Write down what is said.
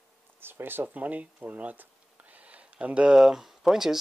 It's a waste of money or not. And the point is,